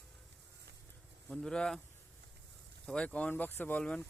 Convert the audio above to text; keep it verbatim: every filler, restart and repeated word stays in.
বন্ধুরা, সবাই কমেন্ট বক্সে বলবেন।